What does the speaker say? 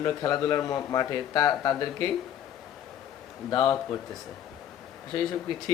খেলাধুলার মাঠে তাদেরকেই দাওয়াত করতেছে। আসলে এইসব কি ঠিক?